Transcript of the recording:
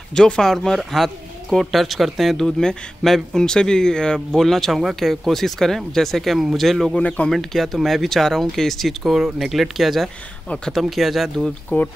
जो फार्मर हाथ को टच करते हैं दूध में, मैं उनसे भी बोलना चाहूँगा कि कोशिश करें, जैसे कि मुझे लोगों ने कमेंट किया तो मैं भी चाह रहा हूँ कि इस चीज़ को नेगलेक्ट किया जाए और ख़त्म किया जाए, दूध को।